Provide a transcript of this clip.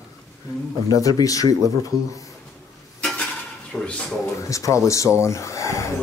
Of Netherby Street, Liverpool. It's probably stolen. It's probably stolen.